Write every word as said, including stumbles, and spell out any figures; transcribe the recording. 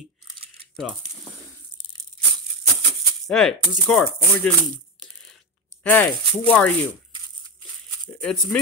Oh. Hey, Mister Car, I wanna get in. Hey, who are you? It's me.